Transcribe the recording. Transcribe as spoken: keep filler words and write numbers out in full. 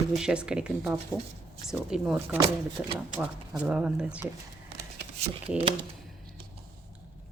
Wishes கிடைக்குன்னு பார்ப்போம். So இன்னொரு கார்டு எடுத்துடலாம். வா, அதுவாக வந்துச்சு. ஓகே.